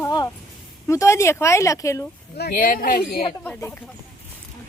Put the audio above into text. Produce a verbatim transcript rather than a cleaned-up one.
હું તો દેખવાય લખેલું. ગેટ હે ગેટ. દેખા.